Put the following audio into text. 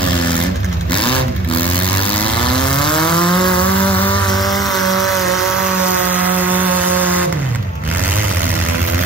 (no speech)